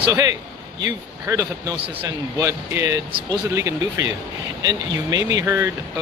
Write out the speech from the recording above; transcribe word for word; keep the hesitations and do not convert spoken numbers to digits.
So hey, you've heard of hypnosis and what it supposedly can do for you. And you've maybe heard